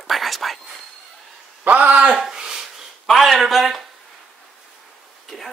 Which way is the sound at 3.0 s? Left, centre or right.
Centre.